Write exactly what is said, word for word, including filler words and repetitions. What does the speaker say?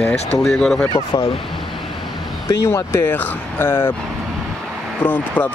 Esta ali agora vai para Faro. Tem um A T R uh, pronto para.